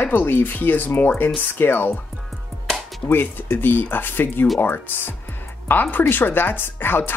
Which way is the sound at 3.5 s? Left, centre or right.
Left.